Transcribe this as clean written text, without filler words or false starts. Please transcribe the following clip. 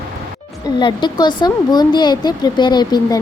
లడ్డు కోసం బూందీ అయితే ప్రిపేర్ అయిపోయిందండి.